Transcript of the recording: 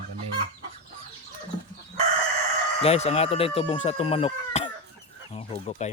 Kani. Guys, ang ato dai tubong sa atong manok. Oh, hugo kayo.